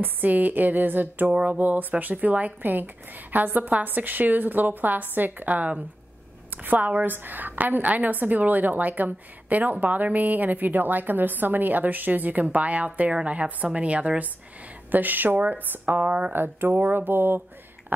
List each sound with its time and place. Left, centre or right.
0.0 s a woman's voice: right